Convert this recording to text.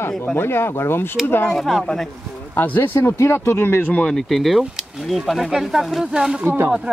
Vamos olhar, agora vamos estudar. Limpa, né? Às vezes você não tira tudo no mesmo ano, entendeu? E limpa, né? Porque ele tá cruzando com o outro.